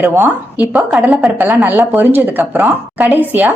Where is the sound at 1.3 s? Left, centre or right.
Right.